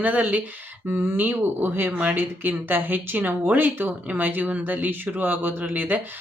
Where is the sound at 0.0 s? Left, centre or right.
Right.